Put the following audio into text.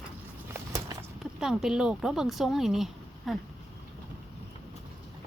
เพิ่นตั้งเป็นโรคเนาะ เบิ่งทรงนี่นี่ หั่น